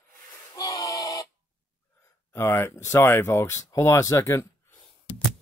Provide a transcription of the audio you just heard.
All right, sorry, folks. Hold on a second.